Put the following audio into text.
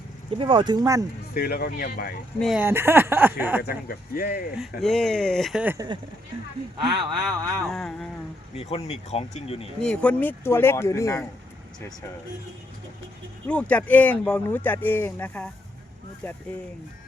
อย่าไปบอกถึงมัน ซื้อแล้วก็เงียบไป แมน ถือก็จังแบบเย้ เย่ อ้าวอ้าวอ้าว อ้าว มีคนมีของจริงอยู่นี่ นี่คน mix ตัวเล็กอยู่นี่ นั่งเฉย ลูกจัดเองบอกหนูจัดเองนะคะหนูจัดเอง